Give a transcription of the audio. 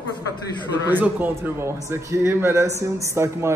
Vai ficar triste chorar. Depois eu conto, irmão. Esse aqui merece um destaque maior.